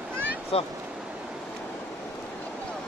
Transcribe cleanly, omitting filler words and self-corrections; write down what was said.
So.